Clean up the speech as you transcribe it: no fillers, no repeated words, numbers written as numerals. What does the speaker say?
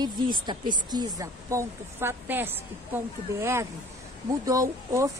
Revista pesquisa.fapesp.br mudou.